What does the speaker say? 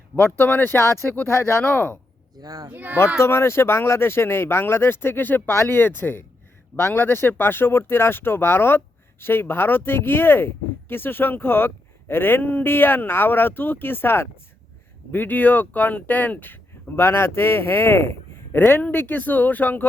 বর্তমানে সে আছে কোথায় জানো? বর্তমানে সে বাংলাদেশে নেই, বাংলাদেশ থেকে সে পালিয়েছে। বাংলাদেশের পার্শ্ববর্তী রাষ্ট্র ভারত, সেই ভারতে গিয়ে কিছু সংখ্যক রেন্ডিয়ান আওরাতু কি সাথ ভিডিও কন্টেন্ট বানাতে হ্যাঁ, রেন্ডি কিছু সংখ্যক।